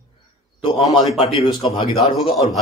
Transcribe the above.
तो आम आदमी पार्टी भी उसका भागीदार होगा और।